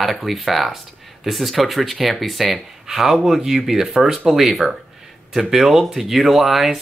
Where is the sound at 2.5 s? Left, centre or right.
Centre.